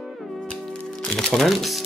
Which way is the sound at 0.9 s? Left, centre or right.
Centre.